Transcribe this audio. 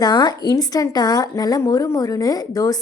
தான் இன்ஸ்டண்ட்டாக நல்லா மொறு மொறுன்னு தோசை.